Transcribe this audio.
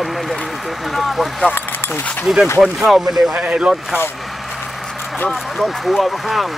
ไม่ได้มีแต่คนเข้า มีแต่คนเข้าไม่ได้ให้รถเข้า รถทัวร์ห้าม